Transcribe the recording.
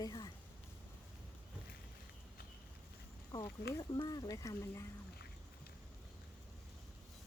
ค่ะ ออกเยอะมากเลยค่ะมะนาว